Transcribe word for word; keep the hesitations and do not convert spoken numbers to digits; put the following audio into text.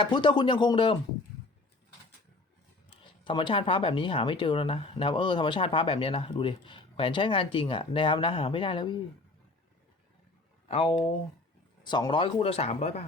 พุทธคุณยังคงเดิม ธรรมชาติพระแบบนี้หาไม่เจอแล้วนะนะครับเออธรรมชาติพระแบบนี้นะดูดิแขวนใช้งานจริงอ่ะนะครับนะหาไม่ได้แล้วพี่ เอา สองร้อยคู่ละสามร้อยป่ะ